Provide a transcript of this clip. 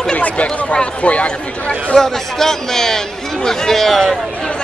Can we expect as far as the choreography? Well, the stuntman, he was there.